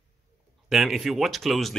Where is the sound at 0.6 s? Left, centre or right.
Centre.